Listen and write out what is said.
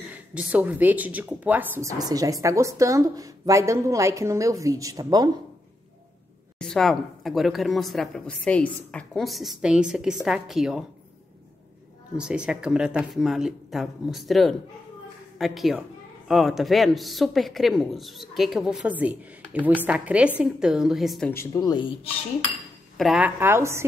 De sorvete de cupuaçu. Se você já está gostando, vai dando um like no meu vídeo, tá bom? Pessoal, agora eu quero mostrar pra vocês a consistência que está aqui, ó. Não sei se a câmera tá filmando, tá mostrando. Aqui, ó. Ó, tá vendo? Super cremoso. O que que eu vou fazer? Eu vou estar acrescentando o restante do leite pra auxiliar.